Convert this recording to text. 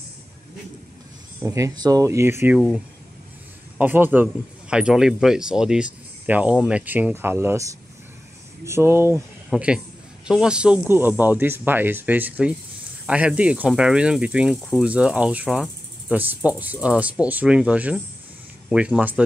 Okay, so if you, of course the hydraulic brakes, all these, they are all matching colors. So okay, so what's so good about this bike is basically I have did a comparison between Cruiser Ultra, the sports rim version, with Master.